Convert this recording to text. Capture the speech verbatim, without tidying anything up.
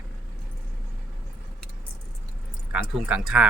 กลางทุ่งกลางท่า